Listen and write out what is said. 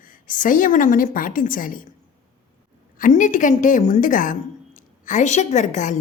సంయమనముని పాటించాలి. అన్నిటికంటే ముందుగా అరిషడ్వర్గాల్ని.